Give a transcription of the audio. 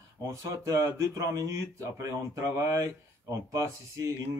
On saute 2-3 minutes, après on travaille, on passe ici une